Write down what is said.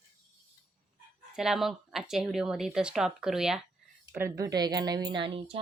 चला मग आजच्या व्हिडिओमध्ये इथं स्टॉप करूया. परत भेटूया एका नवीन आणि छान.